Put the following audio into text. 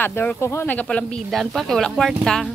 Brother ko ho, nagapalambidan pa kay wala kwarta.